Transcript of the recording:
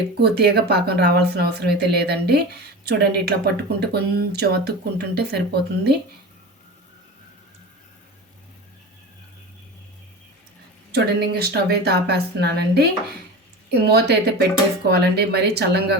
ఎక్కువ తీగ పాకం రావాల్సిన అవసరం అయితే లేదండి. చూడండి, ఇట్లా పట్టుకుంటే కొంచెం అతుక్కుంటుంటే సరిపోతుంది. చూడండి, ఇంకా స్టవ్ అయితే ఆపేస్తున్నానండి. మూత అయితే పెట్టేసుకోవాలండి. మరీ చల్లంగా.